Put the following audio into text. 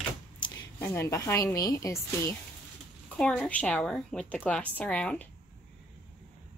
And then behind me is the corner shower with the glass surround.